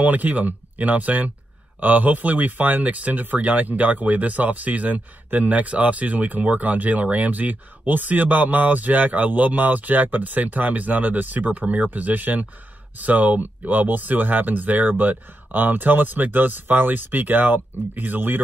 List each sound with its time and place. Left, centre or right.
0.0 s speech: right